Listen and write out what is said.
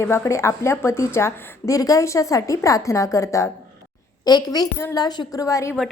देवाकडे आपल्या पतीच्या दीर्घायुष्यासाठी प्रार्थना करतात. 21 जूनला शुक्रवारी.